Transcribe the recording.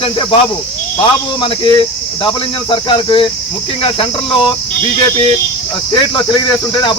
అంటే బాబు మనకి double engine సర్కారుకి ముఖ్యంగా సెంట్రల్లో బీజేపీ, స్టేట్లో తెలుగుదేశం ఉంటేనే.